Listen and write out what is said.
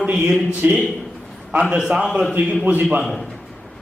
எரிச்சு அந்த சாம்பலை தூக்கி பூசிப்பாங்க.